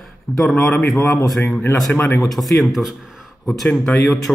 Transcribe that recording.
En torno ahora mismo vamos en la semana en 888.